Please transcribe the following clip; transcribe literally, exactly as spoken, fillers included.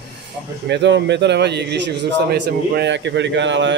Mě to, mě to nevadí, když vzrůstem nejsem úplně nějaký velikán, ale.